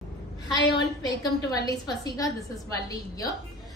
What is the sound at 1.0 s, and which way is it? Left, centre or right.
A woman's voice, centre.